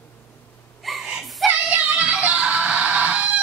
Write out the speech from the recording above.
Señora, no!